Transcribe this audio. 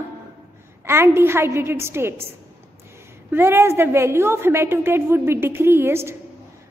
And dehydrated states. Whereas the value of hematocrit would be decreased.